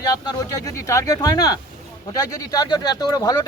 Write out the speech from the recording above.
আপনার ওইটাই যদি টার্গেট হয় না, ওটাই যদি টার্গেট, এত বড় ভালো।